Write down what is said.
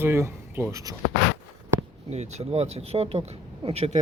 Площу. Дивіться, 20 соток, ну, 4.